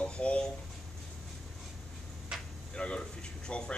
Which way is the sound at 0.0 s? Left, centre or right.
Centre.